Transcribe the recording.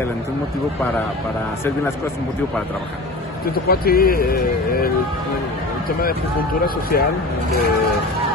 Adelante, un motivo para hacer bien las cosas, un motivo para trabajar. ¿Te tocó a ti el tema de acupuntura social, de